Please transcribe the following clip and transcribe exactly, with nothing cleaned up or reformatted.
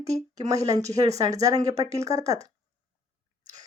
की महिलांची हेळसांड जरांगे पाटील करतात.